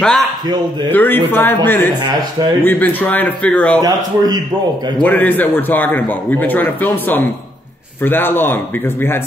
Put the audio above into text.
Killed it. 35 minutes. Hashtag. We've been trying to figure out. That's where he broke. What it is that we're talking about. We've been trying to film some for that long because we had.